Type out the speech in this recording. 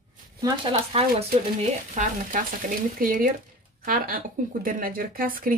Maasha Allah asxaabi, waa soo dhameeyey. Qaarna kaasa ka dhigay midka yaryar, qaar aan ukun ku darnaa jiro kaas kaliya.